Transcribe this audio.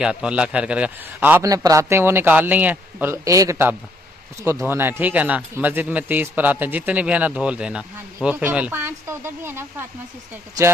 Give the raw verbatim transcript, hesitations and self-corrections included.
आता हूँ, अल्लाह खैर करेगा। आपने परातें वो निकालनी है और एक टब उसको धोना है, ठीक है ना? मस्जिद में तीस परातें जितनी भी है ना धो देना। हाँ। वो फिर मैं पांच तो उधर भी है ना फातिमा सिस्टर के।